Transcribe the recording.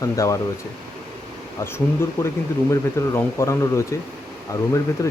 দেওয়া রয়েছে। আর সুন্দর করে কিন্তু রুমের ভেতরে রং করানো রয়েছে। আর রুমের ভেতরে।